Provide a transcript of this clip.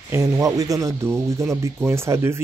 And what we're gonna do, we're gonna be going inside the